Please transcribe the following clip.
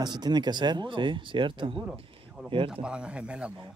Así tiene que ser, sí, cierto. Seguro. Cierto. Pasan las gemelas, babo.